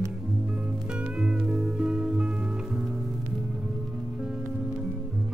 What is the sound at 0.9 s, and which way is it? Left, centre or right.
Music, right.